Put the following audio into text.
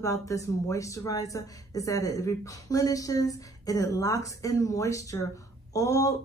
About this moisturizer is that it replenishes and it locks in moisture all